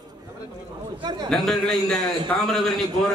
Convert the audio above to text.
நண்பர்களை, இந்த தாமிரபரணி போற.